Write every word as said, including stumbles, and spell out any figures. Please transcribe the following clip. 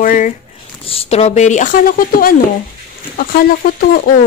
Strawberry. Akala ko to ano? Akala ko to.